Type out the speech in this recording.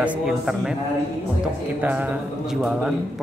Internet untuk kita jualan.